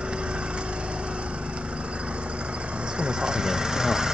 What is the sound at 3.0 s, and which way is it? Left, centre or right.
Vehicle, right.